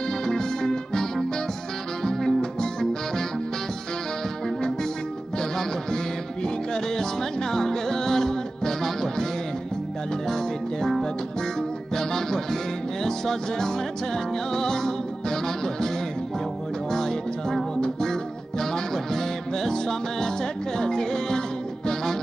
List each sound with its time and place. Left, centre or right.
0.3 s music: left
5.4 s music: centre
11.9 s music: centre
16.9 s music: centre
17.7 s music: left
19.1 s music: centre